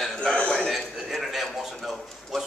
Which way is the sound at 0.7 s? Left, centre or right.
Centre.